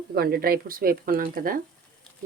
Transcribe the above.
ఇదిగోండి, dry fruits వేపుకున్నాం కదా.